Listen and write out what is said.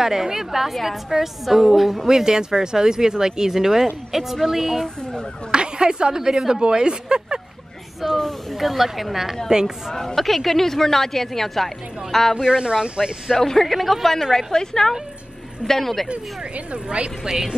Got it. We have baskets first, so. Ooh, we have dance first, so at least we get to ease into it. It's really. I saw the video of the boys. So good luck in that. Thanks. Okay, good news, we're not dancing outside. We were in the wrong place, so we're going to go find the right place now. Then we'll dance. We were in the right place.